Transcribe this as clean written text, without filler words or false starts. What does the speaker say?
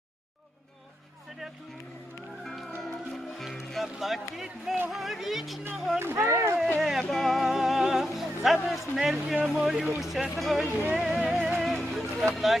Святу, за блакить твого вічного неба, за безсмертя молюся твоє, за блакить.